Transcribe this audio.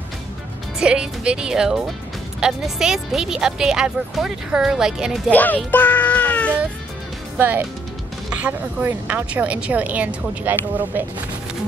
Today's video of Nasea's baby update. I've recorded her like in a day, kind of, but I haven't recorded an outro, intro, and told you guys a little bit